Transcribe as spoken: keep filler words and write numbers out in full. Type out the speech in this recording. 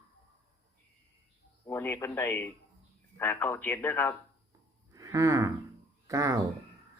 งวดนี้เพิ่นได้ ห้าเก้าเจ็ดเด้อครับ ห้าเก้า